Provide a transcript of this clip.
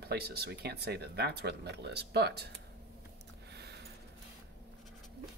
Places, so we can't say that that's where the middle is, but